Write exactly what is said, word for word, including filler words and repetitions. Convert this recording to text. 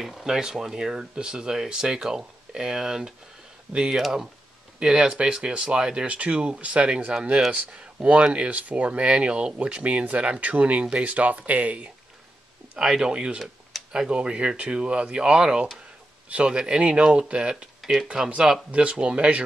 Nice one here. This is a Seiko, and the um, it has basically a slide. There's two settings on this. One is for manual, which means that I'm tuning based off A. I don't use it. I go over here to uh, the auto so that any note that it comes up, this will measure.